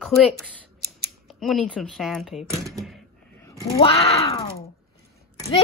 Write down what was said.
Clicks. I'm gonna need some sandpaper. Wow!